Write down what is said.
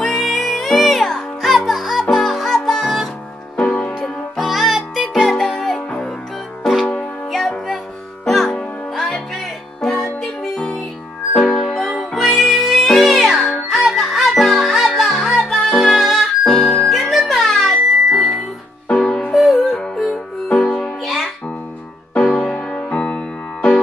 We Abba Abba Abba. Yeah.